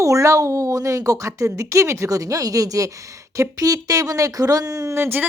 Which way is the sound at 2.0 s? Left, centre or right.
Right.